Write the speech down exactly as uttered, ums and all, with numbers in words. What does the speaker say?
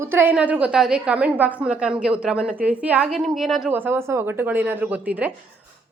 ಉತ್ತರ ಏನಾದರೂ ಗೊತ್ತಾದರೆ ಕಾಮೆಂಟ್ ಬಾಕ್ಸ್ ಮೂಲಕ ನಮಗೆ ಉತ್ತರವನ್ನು ತಿಳಿಸಿ. ಹಾಗೆ ನಿಮ್ಗೆ ಏನಾದರೂ ಹೊಸ ಹೊಸ ಒಗಟುಗಳೇನಾದರೂ ಗೊತ್ತಿದ್ದರೆ.